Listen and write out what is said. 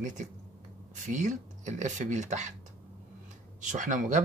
Magnetic field ال FB لتحت، الشحنة موجبة.